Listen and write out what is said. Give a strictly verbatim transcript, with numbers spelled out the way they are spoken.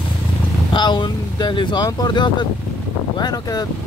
A un deslizón, por Dios, que bueno, que.